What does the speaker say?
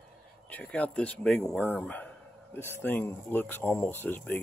Check out this big worm. This thing looks almost as big